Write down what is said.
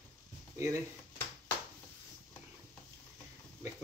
Mire. ¿Ves?